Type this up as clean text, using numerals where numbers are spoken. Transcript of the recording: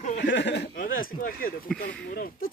هذا سكوا كده.